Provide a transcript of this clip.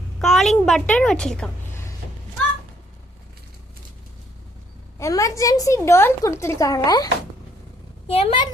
Calling button வச்சிருக்காங்க. Emergency door கொடுத்துருக்காங்க.